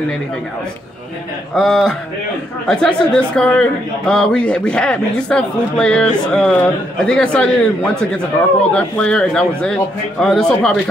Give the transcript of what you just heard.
Anything else. I tested this card. We used to have Floo players. I think I sided in once against a Dark World deck player, and that was it. This will probably